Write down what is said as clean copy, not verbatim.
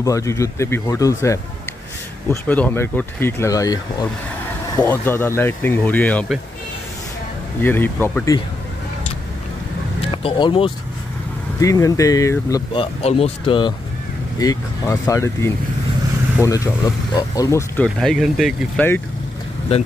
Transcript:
बाजू जितने भी होटल्स हैं उस पर तो हमें को ठीक लगा ये। और बहुत ज़्यादा लाइटनिंग हो रही है यहाँ पे। ये रही प्रॉपर्टी। तो ऑलमोस्ट 3 घंटे, मतलब ऑलमोस्ट एक, हाँ, 3:30 पौने चार, मतलब ऑलमोस्ट 2.5 घंटे की फ़्लाइट, then.